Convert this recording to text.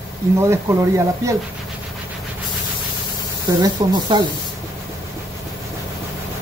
Y no descoloría la piel. Pero esto no sale.